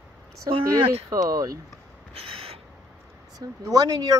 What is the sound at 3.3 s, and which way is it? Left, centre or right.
Speech, right.